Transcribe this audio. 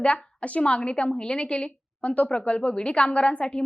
द्या अशी मागणी त्या महिलेने केली, पण तो प्रकल्प विडी कामगारांसाठी.